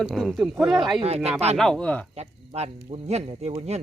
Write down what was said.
ตึมๆ คนหลายๆ อยู่หน้าบ้านเรา เออ จัดบ้านบุญเฮียนเนี่ย เตบุญเฮียน